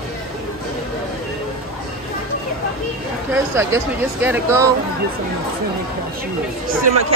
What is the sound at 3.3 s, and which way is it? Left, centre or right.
Speech, centre.